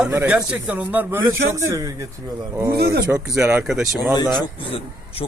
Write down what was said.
Gerçekten onlar böyle çok seviyor, getiriyorlar. Oo, çok güzel arkadaşım valla. Vallahi çok güzel. Çok.